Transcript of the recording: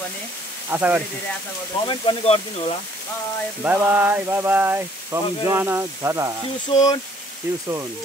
आशा गरेँ। कमेन्ट पनि गरिदिनु होला। Bye bye, bye bye from Joana Jharna. See you soon. See you soon.